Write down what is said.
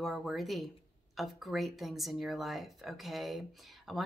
You are worthy of great things in your life, okay? I want